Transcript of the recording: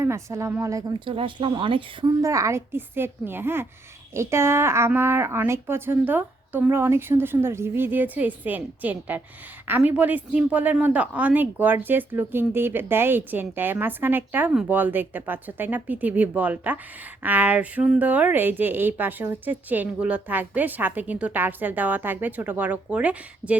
আসসালামু আলাইকুম, চলে আসলাম অনেক সুন্দর আরেকটি সেট নিয়ে। হ্যাঁ, এটা আমার অনেক পছন্দ। তোমরা অনেক সুন্দর সুন্দর রিভিউ দিয়েছো এই চেনটার। আমি বলি সিম্পলের মধ্যে অনেক গর্জিয়াস লুকিং দেয় এই চেনটায়। মাঝখানে একটা বল দেখতে পাচ্ছ, তাই না? পৃথিবী বলটা। আর সুন্দর এই যে এই পাশে হচ্ছে চেনগুলো থাকবে, সাথে কিন্তু টার্সেল দেওয়া থাকবে ছোট বড় করে। যে।